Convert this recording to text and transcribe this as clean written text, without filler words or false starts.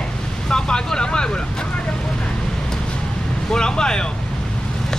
300个人买无啦？无人买哦。